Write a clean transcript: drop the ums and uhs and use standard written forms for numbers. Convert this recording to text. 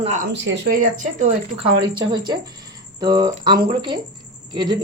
আম শেষ হয়ে যাচ্ছে, তো একটু খাওয়ার ইচ্ছা হয়েছে, তো আমগুলোকে কেটে।